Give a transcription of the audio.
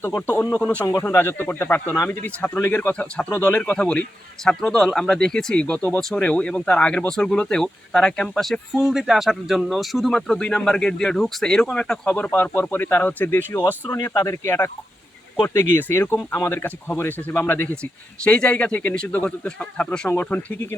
করতো, অন্য কোনো সংগঠন রাজত্ব করতে পারতো না। আমি যদি ছাত্রলীগের কথা, ছাত্র দলের কথা বলি, ছাত্রদল আমরা দেখেছি গত বছরেও এবং তার আগের বছরগুলোতেও তারা ক্যাম্পাসে ফুল দিতে আসার জন্য শুধুমাত্র 2 নাম্বার গেট দিয়ে ঢুকছে, এরকম একটা খবর পাওয়ার পরপরই তারা হচ্ছে দেশীয় অস্ত্র নিয়ে তাদেরকে অ্যাটাক করতে গিয়েছে, এরকম আমাদের কাছে খবর এসেছে বা আমরা দেখেছি। সেই জায়গা থেকে নিষিদ্ধ ঘোষিত ছাত্র সংগঠন ঠিকই।